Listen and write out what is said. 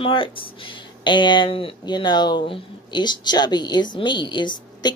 Marks. And, you know, it's chubby, it's meat, it's thick.